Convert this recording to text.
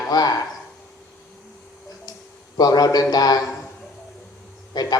ว่า พวกเราเดินทาง ไปท